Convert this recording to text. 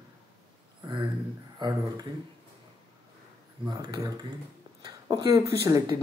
And hard working, market working. Okay, please selected.